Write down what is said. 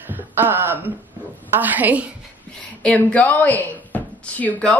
I am going to go